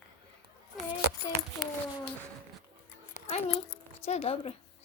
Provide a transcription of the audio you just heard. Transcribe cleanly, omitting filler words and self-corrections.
Типу. А ні, все добре.